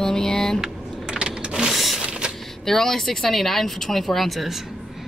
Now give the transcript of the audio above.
Let me in. They're only $6.99 for 24 ounces.